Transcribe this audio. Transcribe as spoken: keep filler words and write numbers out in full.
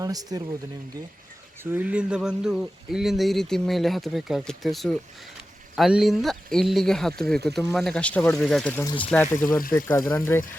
ಕಾಣಿಸ್ತಿರ್ಬೋದು ನಿಮಗೆ. ಸೊ ಇಲ್ಲಿಂದ ಬಂದು ಇಲ್ಲಿಂದ ಈ ರೀತಿ ಮೇಲೆ ಹತ್ತಬೇಕಾಗುತ್ತೆ. ಸೊ ಅಲ್ಲಿಂದ ಇಲ್ಲಿಗೆ ಹತ್ತಬೇಕು, ತುಂಬಾ ಕಷ್ಟಪಡಬೇಕಾಗುತ್ತೆ ಒಂದು ಸ್ಲ್ಯಾಪಿಗೆ ಬರಬೇಕಾದ್ರೆ. ಅಂದರೆ.